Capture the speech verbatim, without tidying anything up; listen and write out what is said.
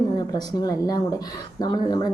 പ്രശ്നങ്ങളെല്ലാം കൂടെ നമ്മൾ നമ്മുടെ.